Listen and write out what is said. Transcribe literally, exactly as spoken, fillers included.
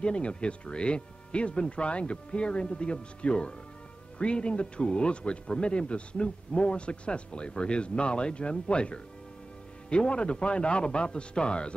Beginning of history, he has been trying to peer into the obscure, creating the tools which permit him to snoop more successfully for his knowledge and pleasure. He wanted to find out about the stars.